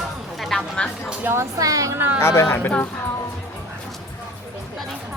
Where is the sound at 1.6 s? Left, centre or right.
Right.